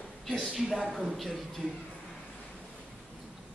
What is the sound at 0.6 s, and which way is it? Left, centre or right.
A man's voice, centre.